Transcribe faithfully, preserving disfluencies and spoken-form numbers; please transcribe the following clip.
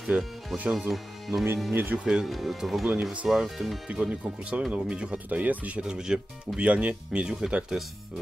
Mosiądzu. No miedziuchy to w ogóle nie wysyłałem w tym tygodniu konkursowym, no bo miedziucha tutaj jest. Dzisiaj też będzie ubijanie miedziuchy, tak to jest.